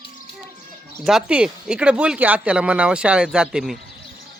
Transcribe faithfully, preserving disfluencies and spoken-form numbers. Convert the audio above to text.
जाते. इकडे बोल की आत्याला, म्हणावं शाळेत जाते मी.